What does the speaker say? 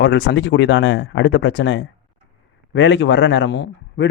அவர்கள் சந்திக்கக்கூடியதான அடுத்த பிரச்சனை, வேலைக்கு வர்ற நேரமும் வீடு.